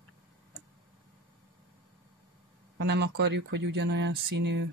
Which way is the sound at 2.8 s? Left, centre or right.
Right.